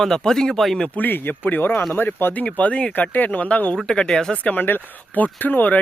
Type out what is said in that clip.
அந்த பதுங்கி பாயுமே புலி எப்படி வரும், அந்த மாதிரி பதுங்கி பதுங்கி கட்டையட்டுன்னு வந்தாங்க. உருட்டு கட்டை எஸ்எஸ்கே மண்டையில் பொட்டுன்னு ஒரு.